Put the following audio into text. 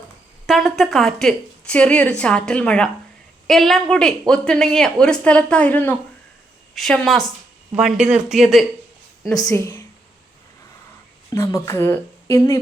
തണുത്ത കാറ്റ്, ചെറിയൊരു ചാറ്റൽ മഴ എല്ലാം കൂടി ഒത്തിണങ്ങിയ ഒരു സ്ഥലത്തായിരുന്നു ഷമ്മാസ് വണ്ടി നിർത്തിയത്. നുസി, നമുക്ക് ഇന്ന്.